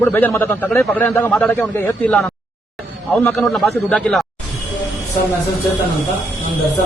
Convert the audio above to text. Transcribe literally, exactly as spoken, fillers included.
ಬೇಜಾರು ಮಾತಾಡ್ತಾನೆ. ತಗಡೆ ಪಗಡೆ ಅಂದಾಗ ಮಾತಾಡಕ್ಕೆ ಅವ್ನಿಗೆ ಏರ್ತಿಲ್ಲ. ಅವ್ನ ಮಕ್ಕ ನೋಡಿ, ನಮ್ಮ ಬಾಸಿ ದುಡ್ಡು ಹಾಕಿಲ್ಲ. ಸರ್, ನನ್ನ ಹೆಸರು ಚೇತನ್ ಅಂತ. ನಾನು.